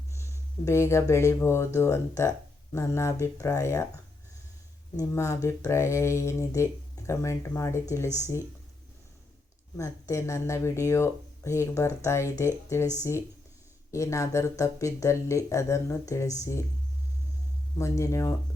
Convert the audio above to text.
ಬೇಗ ಬೆಳಿಬಹುದು ಅಂತ ನನ್ನ ಅಭಿಪ್ರಾಯ. ನಿಮ್ಮ ಅಭಿಪ್ರಾಯ ಏನಿದೆ ಕಮೆಂಟ್ ಮಾಡಿ ತಿಳಿಸಿ. ಮತ್ತು ನನ್ನ ವಿಡಿಯೋ ಹೇಗೆ ಬರ್ತಾ ಇದೆ ತಿಳಿಸಿ. ಏನಾದರೂ ತಪ್ಪಿದ್ದಲ್ಲಿ ಅದನ್ನು ತಿಳಿಸಿ. ಮುಂದಿನ.